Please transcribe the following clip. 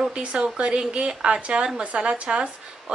रोटी सर्व करेंगे, अचार, मसाला छाछ।